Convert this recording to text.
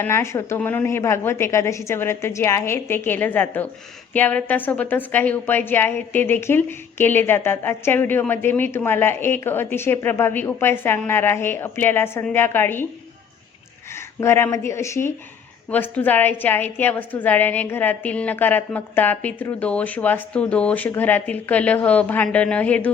नाश होतो, म्हणून हे भागवत एकादशीचं व्रत जे आहे ते केलं जातं. या व्रतासोबतच काही उपाय जे आहेत ते देखील केले जातात. आजच्या व्हिडिओमध्ये मी तुम्हाला एक अतिशय प्रभावी उपाय सांगणार आहे. आपल्याला संध्याकाळी घरामध्ये अशी वस्तू जाळायच्या आहेत. या वस्तू जाळल्याने घरातील नकारात्मकता, पितृदोष, वास्तुदोष, घरातील कलह, भांडणं हे दूर.